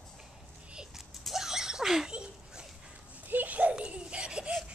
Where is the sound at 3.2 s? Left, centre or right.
Right.